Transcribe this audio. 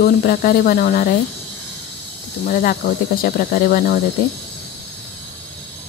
दोन प्रकारे बनवणार आहे, तुम्हाला दाखवते कशा प्रकारे बनवते ते.